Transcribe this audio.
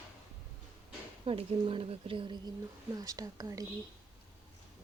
ಅಡುಗೆ ಮಾಡ್ಬೇಕ್ರಿ ಅವ್ರಿಗಿನ್ನು ನಾಷ್ಟಾಕ್ಕೆ ಅಡುಗೆ.